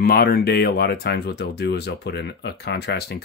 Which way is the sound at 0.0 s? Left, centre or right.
Left.